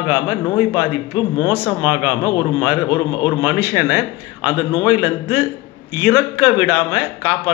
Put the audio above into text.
நோய் பாதிப்பு மோசமாகாமல் ஒரு மனுஷனை அந்த நோயிலேருந்து இறக்க விடாமல்.